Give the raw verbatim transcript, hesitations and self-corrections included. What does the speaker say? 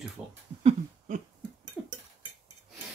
Beautiful.